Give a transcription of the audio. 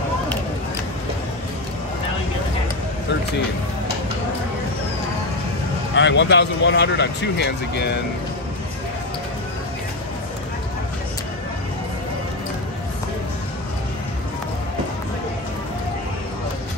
13. All right, 1,100 on two hands again.